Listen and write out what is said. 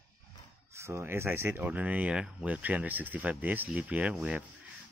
So as I said, ordinary year we have 365 days, leap year we have